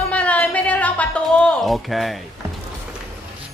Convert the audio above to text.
มาเลยไม่ได้ล็อกประตู Okay.